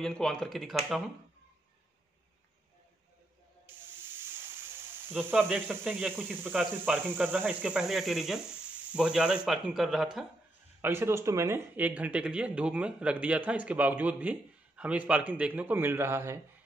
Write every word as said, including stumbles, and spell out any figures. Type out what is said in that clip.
को ऑन करके दिखाता हूँ। दोस्तों आप देख सकते हैं कि यह कुछ इस प्रकार से स्पार्किंग कर रहा है। इसके पहले यह टेलीविज़न बहुत ज़्यादा स्पार्किंग कर रहा था और इसे दोस्तों मैंने एक घंटे के लिए धूप में रख दिया था, इसके बावजूद भी हमें स्पार्किंग देखने को मिल रहा है।